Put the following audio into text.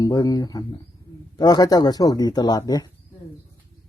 เบิ่งอยู่หั่นน่ะ แต่ว่าเขาเจ้าก็โชคดีตลอดเด้ เออ